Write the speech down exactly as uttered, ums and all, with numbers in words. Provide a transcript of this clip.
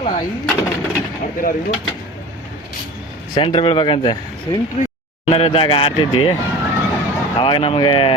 Centre ಬೀಳ್ಬೇಕಂತೆ. Sentry. ಇದ್ದಾಗ ಆಡ್ತಿದ್ವಿ, ಅವಾಗ ನಮಗೆ.